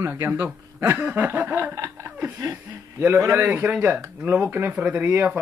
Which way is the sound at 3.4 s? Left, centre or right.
Right.